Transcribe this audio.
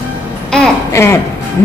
At. At.